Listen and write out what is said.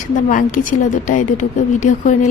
সুন্দর মাংকি ছিল দুটো, এই দুটোকে ভিডিও করে নিলাম।